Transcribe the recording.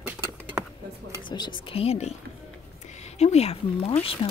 So it's just candy. And we have marshmallows.